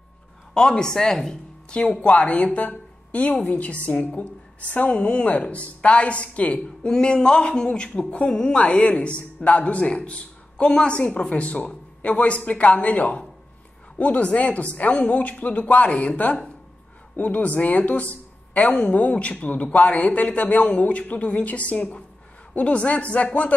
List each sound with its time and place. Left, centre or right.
0.6 s speech: centre
6.9 s speech: centre